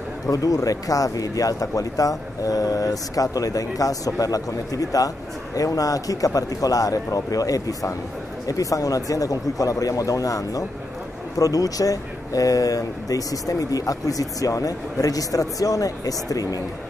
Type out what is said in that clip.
Produrre cavi di alta qualità, scatole da incasso per la connettività e una chicca particolare proprio, Epiphan. Epiphan è un'azienda con cui collaboriamo da un anno, produce dei sistemi di acquisizione, registrazione e streaming.